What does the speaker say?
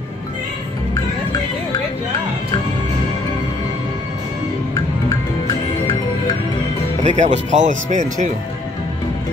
Yes, we do. Good job. I think that was Paula's spin, too.